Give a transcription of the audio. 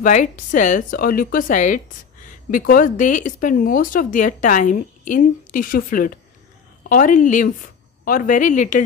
White cells or leukocytes because they spend most of their time in tissue fluid or in lymph or very little.